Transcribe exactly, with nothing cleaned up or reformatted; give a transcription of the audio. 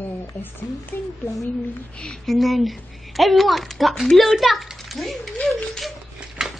Is something blowing me? And then everyone got blowed up.